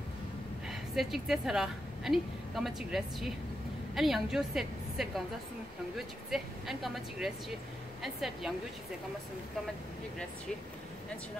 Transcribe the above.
སེཊ་གཅིག་རྩེ་ཚར་ར། ཨ་ནི་སྐར་མ་1་རེ་སི་ཊི་བྱེད། ཨ་ནི་ཡང་བསྐྱར་སེཊ་གང་ཚ་གསུམ་ཡང་བསྐྱར་གཅིག་རྩེ། ཨ་ནི་སྐར་མ་1་རེ་སི་ཊི་བྱེད། ཨ་ནི་སེཊ་ཡང་བསྐྱར་གཅིག་རྩེ། སྐར་མ་3་སྐར་མ་1་རེ་སི་ཊི་བྱེད། ཨ་ནི་བྱས་ན།